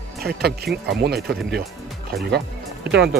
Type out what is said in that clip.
타이탄 킹 암모나이트가 된대요. 다리가 회전한다.